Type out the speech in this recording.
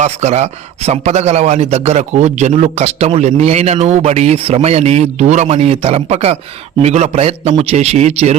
భాస్కర, సంపద గలవాని దగ్గరకు జనులు కష్టములెన్ని అయినను బడి శ్రమయని దూరమని తలంపక మిగుల ప్రయత్నము చేసి చేరు.